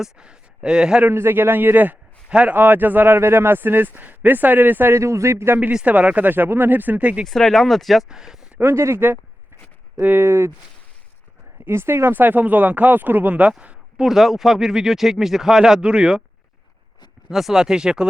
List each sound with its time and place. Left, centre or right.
0.0 s speech: centre
1.1 s speech: right
4.9 s speech: right
5.8 s speech: right
7.3 s speech: centre
8.5 s speech: right
11.6 s speech: right; by 16.2 s centre
17.2 s speech: centre